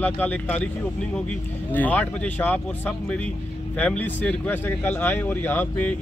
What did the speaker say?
कल एक तारीखी ओपनिंग होगी 8 बजे शार्प, और सब मेरी फैमिली से रिक्वेस्ट है कि कल आएँ और यहाँ पे।